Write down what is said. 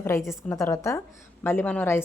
Fry చేసుకున్న తర్వాత మళ్ళీ మనం రైస్.